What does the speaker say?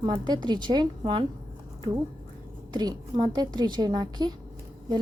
ಮತ್ತು 3 ಚೈನ್, 1 2 3, ಮತ್ತು 3 ಚೈನ್ ಹಾಕಿ.